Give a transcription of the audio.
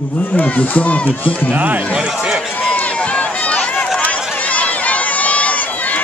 The Rams will start off the second half. What a kick.